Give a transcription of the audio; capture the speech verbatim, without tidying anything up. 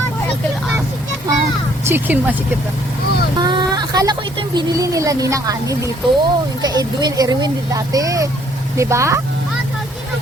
Ah, chicken 맛있겠다. Ah, akala ko ito yung binili nila Ninang Ani dito. Yung kay Edwin, Erwin di dati. Di ba? 아, 저기로.